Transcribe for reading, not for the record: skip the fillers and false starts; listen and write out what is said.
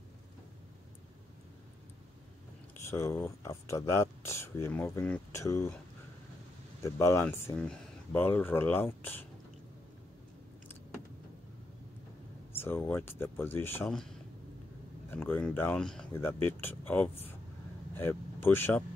So after that, we are moving to the balancing ball rollout. So watch the position and going down with a bit of a push up.